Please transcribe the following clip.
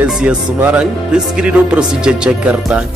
PSIS Semarang, Rizky Ridho Persija Jakarta.